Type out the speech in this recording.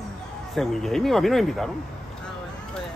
Según Jamie, a mí no me invitaron. Ah, bueno, pues.